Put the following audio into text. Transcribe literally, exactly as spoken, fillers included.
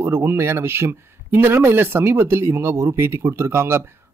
ஒரு உண்மையான விஷயம். இந்த நிலைமையில சமீபத்தில் இவங்க ஒரு பேட்டி கொடுத்திருக்காங்க.